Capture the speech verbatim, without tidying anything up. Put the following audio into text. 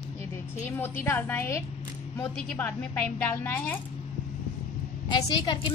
ये देखिए मोती डालना है एक, मोती के बाद में पाइप डालना है। ऐसे ही करके।